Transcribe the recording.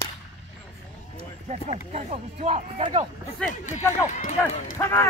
Let's go, gotta go. There's two out. You gotta go. That's it. You gotta go. You gotta come on.